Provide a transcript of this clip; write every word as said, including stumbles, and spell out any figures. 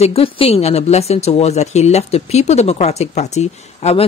A good thing and a blessing to us that he left the People Democratic Party and went.